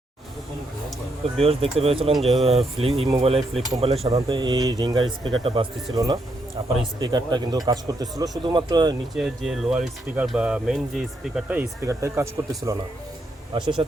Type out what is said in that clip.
তো ভিউয়ার্স, দেখতে পেয়েছিলেন যে এই মোবাইলে, ফ্লিপ মোবাইলে সাধারণত এই রিঙ্গার স্পিকারটা বাজতেছিল না, আপার স্পিকারটা কিন্তু কাজ করতেছিল, শুধুমাত্র নিচে যে লোয়ার স্পিকার বা মেইন যে স্পিকারটা, এই স্পিকারটাই কাজ করতেছিল না। আর সেই সাথে।